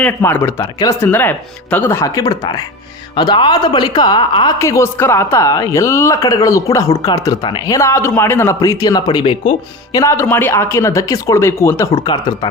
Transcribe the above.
ಮಾಡಿಬಿಡ್ತಾರೆ, ಕೆಲಸದಿಂದಲೇ ತೆಗೆದು ಹಾಕಿ ಬಿಡ್ತಾರೆ. ಅದಾದ ಬಳಿಕ ಆಕೆಗೋಸ್ಕರ ಆತ ಎಲ್ಲ ಕಡೆಗಳಲ್ಲೂ ಕೂಡ ಹುಡುಕಾಡ್ತಿರ್ತಾನೆ. ಏನಾದರೂ ಮಾಡಿ ನನ್ನ ಪ್ರೀತಿಯನ್ನು ಪಡಿಬೇಕು, ಏನಾದರೂ ಮಾಡಿ ಆಕೆಯನ್ನು ದಕ್ಕಿಸ್ಕೊಳ್ಬೇಕು ಅಂತ ಹುಡುಕಾಡ್ತಿರ್ತಾನೆ.